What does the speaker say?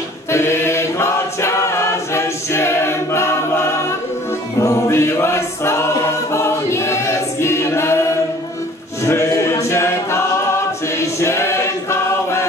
Ty chociaż się bała, mówiłaś z tobą nie zginę. Życie toczy się kołem.